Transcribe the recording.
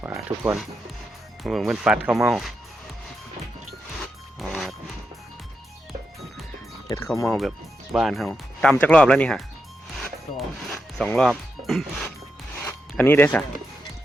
ว่าทุกคน เบิ่งเพิ่นฟัดข้าวเม่า เฮ็ดข้าวเม่าแบบบ้านเฮา ตำจักรอบแล้วนี่ฮะ สอง สองรอบ อันนี้เด้สะ?